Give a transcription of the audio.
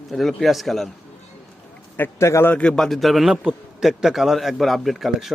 এটা হলো পেঁয়াজ কালার। একটা কালারকে বাদ দিতে পারবেন না, প্রত্যেকটা কালার একবার আপডেট কালেকশন।